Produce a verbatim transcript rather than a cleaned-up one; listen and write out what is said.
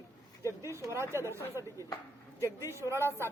जगदीश्वराच्या दर्शनासाठी केली. जगदीश्वराला.